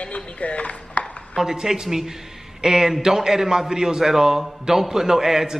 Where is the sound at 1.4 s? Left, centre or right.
Centre.